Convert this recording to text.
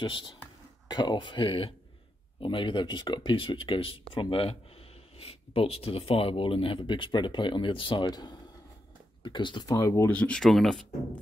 Just cut off here, or maybe they've just got a piece which goes from there, bolts to the firewall, and they have a big spreader plate on the other side because the firewall isn't strong enough.